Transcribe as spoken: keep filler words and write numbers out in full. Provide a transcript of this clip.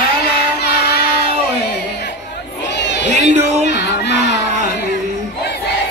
Indungamani.